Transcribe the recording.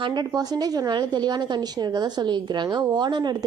100% ஒரு நல்ல தெளிவான கண்டிஷன் இருக்கதா சொல்லியிருக்கிறாங்க. ஓனர் எடுத்து.